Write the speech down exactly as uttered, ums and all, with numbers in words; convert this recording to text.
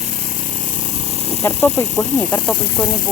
Картопельку, ні, картопельку не буду.